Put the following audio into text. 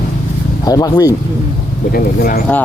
ไผมักวิ่ง บนทั้งหมดทั้งล่าง